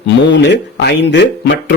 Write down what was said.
3, 5 மற்றும்